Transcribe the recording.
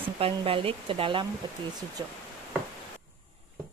Simpan balik ke dalam peti sejuk.